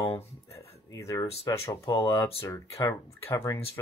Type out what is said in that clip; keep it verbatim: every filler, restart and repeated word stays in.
Either special pull-ups or co- coverings for